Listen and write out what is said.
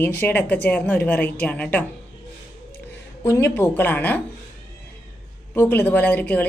ഷെയ്ഡൊക്കെ ചേർന്ന ഒരു വെറൈറ്റിയാണ് കേട്ടോ. കുഞ്ഞു പൂക്കളാണ്. പൂക്കൾ ഇതുപോലെ ഒരു കേളി.